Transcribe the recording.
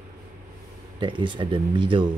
that is at the middle.